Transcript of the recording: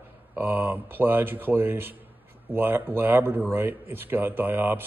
plagioclase, labradorite. It's got diopside.